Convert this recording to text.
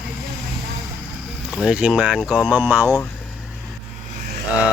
วันนี้ทีมงานก็มาเหมา